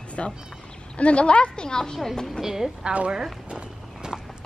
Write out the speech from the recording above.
So, and then the last thing I'll show you is our